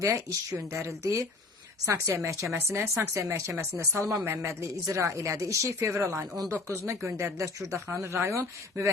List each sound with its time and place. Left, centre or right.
0.0 s speech: right
3.1 s speech: right
4.2 s speech: right
4.6 s speech: right